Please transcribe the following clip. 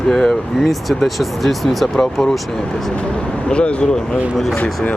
В місті, де ще здійснюється правопорушення якесь. Бажаю здоров'я, ми міліції.